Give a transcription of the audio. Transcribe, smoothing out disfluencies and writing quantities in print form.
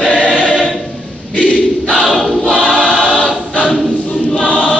Bika wasansunwa.